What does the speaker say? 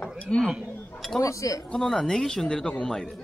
うん。美味しい。このな、ネギ旬でるとこうまいで。